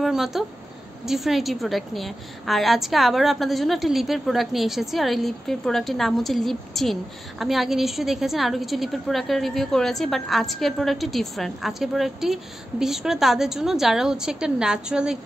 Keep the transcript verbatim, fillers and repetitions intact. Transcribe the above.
মতো ডিফারেন্ট একটি প্রোডাক্ট নিয়ে। আর আজকে আবারও আপনাদের জন্য একটা লিপের প্রোডাক্ট নিয়ে এসেছি। আর এই লিপের প্রোডাক্টের নাম হচ্ছে লিপটিন। আমি আগে নিশ্চয়ই দেখেছেন আরও কিছু লিপের প্রোডাক্টের রিভিউ করেছি, বাট আজকের প্রোডাক্টটি ডিফারেন্ট। আজকের প্রোডাক্টটি বিশেষ করে তাদের জন্য যারা হচ্ছে একটা ন্যাচারাল।